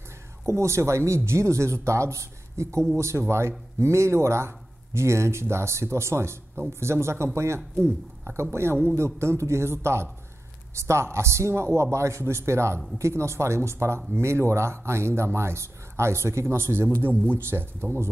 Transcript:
Como você vai medir os resultados e como você vai melhorar diante das situações. Então, fizemos a campanha 1. A campanha 1 deu tanto de resultado. Está acima ou abaixo do esperado? O que que nós faremos para melhorar ainda mais? Ah, isso aqui que nós fizemos deu muito certo. Então, nós